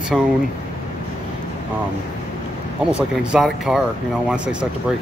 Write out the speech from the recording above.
Tone, almost like an exotic car, you know, once they start to break.